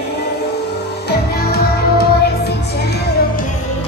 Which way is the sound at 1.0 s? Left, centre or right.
Left.